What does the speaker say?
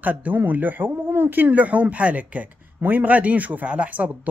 نقدهم ونلوحهم، وممكن نلوحهم بحال هكاك. المهم غادي نشوف على حسب.